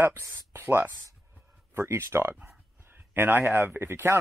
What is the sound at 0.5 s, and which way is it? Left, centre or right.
A man's voice, right.